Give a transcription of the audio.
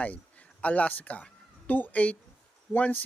Alaska 2810.